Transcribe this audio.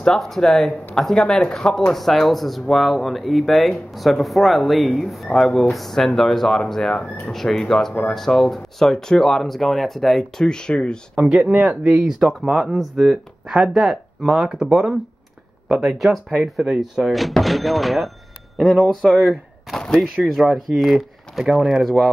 Stuff today. I think I made a couple of sales as well on eBay. So before I leave, I will send those items out and show you guys what I sold. So two items are going out today, two shoes. I'm getting out these Doc Martens that had that mark at the bottom, but they just paid for these, so they're going out. And then also these shoes right here are going out as well.